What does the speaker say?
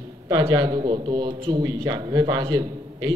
大家如果多注意一下，你会发现，